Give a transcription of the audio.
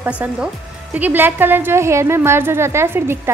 पसंद हो, क्योंकि ब्लैक कलर जो है हेयर में मर्ज हो जाता है, फिर दिखता।